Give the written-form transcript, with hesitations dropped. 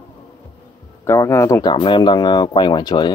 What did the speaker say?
Các bác thông cảm là em đang quay ngoài trời ấy.